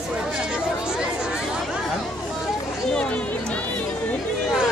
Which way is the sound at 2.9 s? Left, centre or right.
Centre.